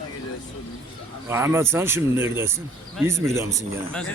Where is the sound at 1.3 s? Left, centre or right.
Centre.